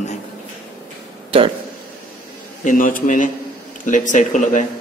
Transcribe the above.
Start. ये नोच मैंने लेफ्ट साइड को लगाया।